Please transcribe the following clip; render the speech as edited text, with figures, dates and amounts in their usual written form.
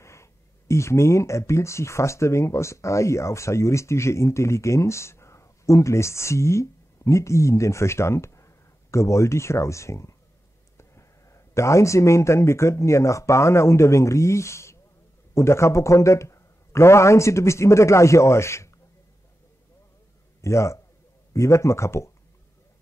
Ich meen, er bildt sich fast e weng was ei auf sei juristische Intelligenz und lässt Sie, nit ihn, den Verstand, gewaltig raushängen. Der Einsi meent dann, mir könnten ja nach Barner und e weng riech, und der Kapo kontert: „Klar, Einsi, du bist immer der gleiche Arsch.“ Ja, wie werd ma Kapo?